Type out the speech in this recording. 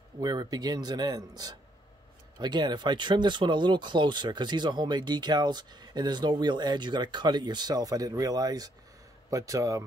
Where it begins and ends. Again, if I trim this one a little closer, because these are homemade decals and there's no real edge, you got to cut it yourself. I didn't realize. But